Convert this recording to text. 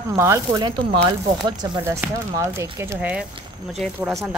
माल खोलें तो माल बहुत ज़बरदस्त है और माल देख के जो है मुझे थोड़ा सा।